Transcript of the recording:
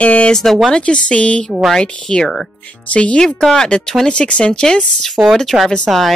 is the one that you see right here. So you've got the 26 inches for the driver's side.